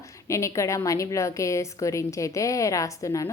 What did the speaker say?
నేను ఇక్కడ money blockages గురించి అయితే రాస్తున్నాను.